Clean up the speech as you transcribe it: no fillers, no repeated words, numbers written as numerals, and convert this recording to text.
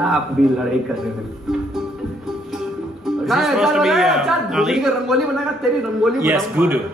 आप भी लड़ाई कर रहे हैं। Is he supposed to be Ali? Rangoli बनाएगा तेरी रंगोली। Yes, Guddu.